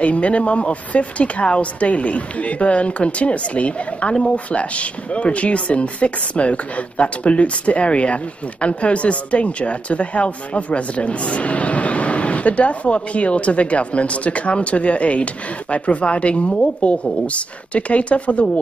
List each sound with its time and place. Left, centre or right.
0.0 s a woman's voice: left